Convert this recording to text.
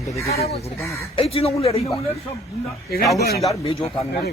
এই তৃণমূলের এই কাউন্সিলর মেজো তার নাম।